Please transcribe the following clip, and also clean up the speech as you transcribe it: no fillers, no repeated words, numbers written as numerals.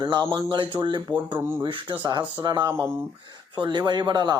திருநாமங்களை சொல்லி போற்றும் விஷ்ணு சகஸ்ரநாமம் சொல்லி வழிபடலாம்.